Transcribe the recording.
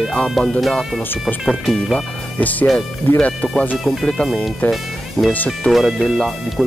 Ha abbandonato la supersportiva e si è diretto quasi completamente nel settore di quello